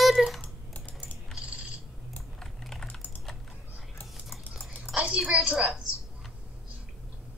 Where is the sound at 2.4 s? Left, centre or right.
Centre.